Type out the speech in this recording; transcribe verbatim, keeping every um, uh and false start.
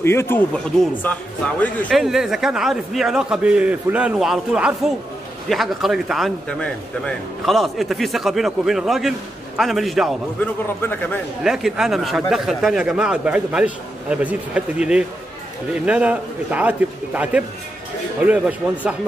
برؤيته وبحضوره. صح صح، ويجي يشوف. الا إذا كان عارف ليه علاقة بفلان وعلى طول عارفه، دي حاجة خرجت عن. تمام تمام. خلاص انت في ثقة بينك وبين الراجل، أنا ماليش دعوه بقى. وبينه وبين ربنا كمان. لكن أنا مش هتدخل تاني يا جماعة بعيد، معلش أنا بزيد في الحتة دي ليه؟ لأن أنا اتعاتب اتعاتبت، قالوا لي يا باشمهندس أحمد.